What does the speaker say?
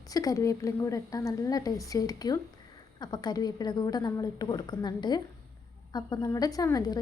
കരിവേപ്പിലയും കൂടെ ഇട്ടാൽ നല്ല ടേസ്റ്റ് ആയിരിക്കും. അപ്പോൾ കരിവേപ്പില കൂടെ നമ്മൾ ഇട്ട് കൊടുക്കുന്നുണ്ട്. അപ്പോൾ നമ്മുടെ ചമ്മന്തി.